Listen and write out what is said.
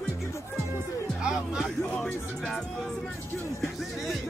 All my cars. Shit.